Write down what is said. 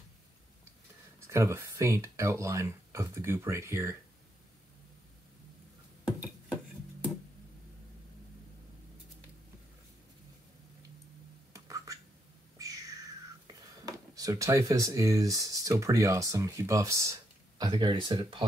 It's kind of a faint outline of the goop right here. So Typhus is still pretty awesome. He buffs, I think I already said it,